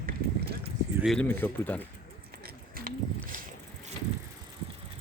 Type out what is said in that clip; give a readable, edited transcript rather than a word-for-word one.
Yürüyelim mi köprüden?